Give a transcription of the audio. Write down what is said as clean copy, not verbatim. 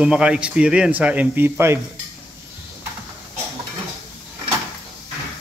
Maka-experience sa MP5.